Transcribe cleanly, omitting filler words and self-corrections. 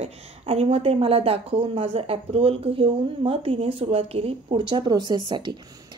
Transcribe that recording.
आणि मग ते मला दाखवून माझं ॲप्रुव्हल घेऊन मग तिने सुरुवात केली पुढच्या प्रोसेससाठी.